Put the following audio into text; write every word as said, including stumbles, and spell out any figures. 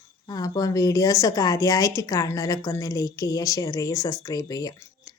അപ്പം വീഡിയോസൊക്കെ ആദ്യമായിട്ട് കാണുന്നവരൊക്കെ ഒന്ന് ലൈക്ക് ചെയ്യുക, ഷെയർ ചെയ്യുക, സബ്സ്ക്രൈബ് ചെയ്യുക.